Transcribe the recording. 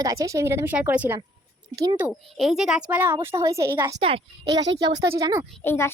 গাছের, সেই ভিডিওতে আমি শেয়ার করেছিলাম। কিন্তু এই যে গাছপালা অবস্থা হয়েছে এই গাছটার, এই গাছের কী অবস্থা হয়েছে জানো? এই গাছ।